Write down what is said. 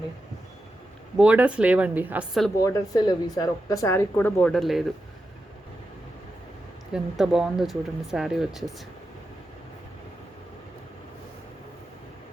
Borders లేవండి, అస్సలు బోర్డర్సే లేవు ఈసారి, ఒక్క శారీకి కూడా బోర్డర్ లేదు. ఎంత బాగుందో చూడండి శారీ వచ్చేసి.